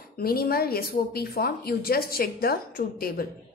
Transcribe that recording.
Minimal SOP form, you just check the truth table.